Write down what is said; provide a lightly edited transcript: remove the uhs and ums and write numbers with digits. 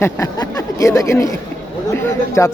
কে দেখেনি?